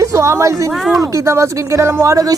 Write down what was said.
So amazing full. Kita masukin ke dalam wadah guys.